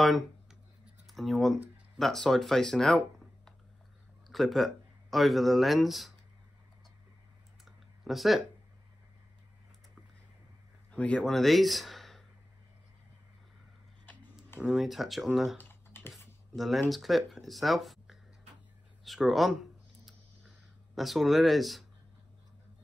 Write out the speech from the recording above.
And you want that side facing out, clip it over the lens, and that's it. And we get one of these, and then we attach it on the lens clip itself, screw it on. That's all it is.